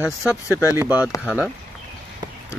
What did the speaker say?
है सबसे पहली बात खाना।